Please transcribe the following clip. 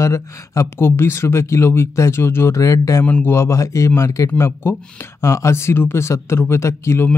आपको 20 रुपये किलो बिकता है। जो red diamond guava है ये मार्केट में आपको 80 रुपये 70 रुपये तक किलो में।